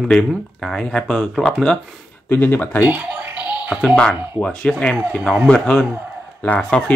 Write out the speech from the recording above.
Đếm cái Hyper Glow Up nữa. Tuy nhiên như bạn thấy ở phiên bản của GSM thì nó mượt hơn là sau khi.